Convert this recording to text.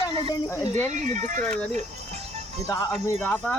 దేనికి? దేనికి గుర్తుకున్నాడు కానీ మీ తాత.